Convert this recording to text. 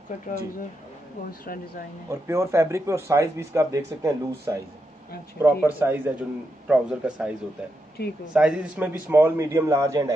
का ट्राउजर बहुत सारा डिजाइन है और प्योर फैब्रिक पे, और साइज भी इसका आप देख सकते हैं, लूज साइज है, प्रॉपर साइज है जो ट्राउजर का साइज होता है। ठीक है। साइजेस इसमें भी small, medium, large and.